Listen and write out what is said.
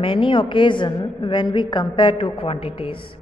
Many occasions when we compare two quantities.